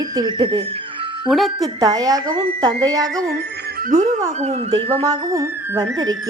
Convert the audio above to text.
விட்டது. உனக்கு தாயாகவும் தந்தையாகவும் குருவாகவும் தெய்வமாகவும் வந்திருக்கிறேன்.